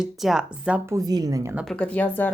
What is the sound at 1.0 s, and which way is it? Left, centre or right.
Speech, right.